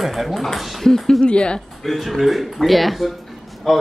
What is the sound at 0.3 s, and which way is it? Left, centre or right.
Speech, centre.